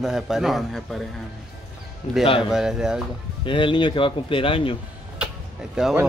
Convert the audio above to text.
No se parece. No, no se parece. Bien, me parece algo. Es el niño que va a cumplir años. ¿Cómo?